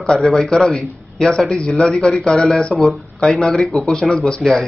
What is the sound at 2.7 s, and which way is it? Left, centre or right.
Speech, centre.